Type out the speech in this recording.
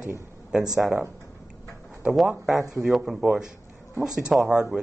Then sat up. The walk back through the open bush, mostly tall hardwood.